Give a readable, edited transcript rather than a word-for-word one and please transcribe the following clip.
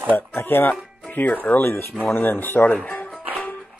But I came out here early this morning and started.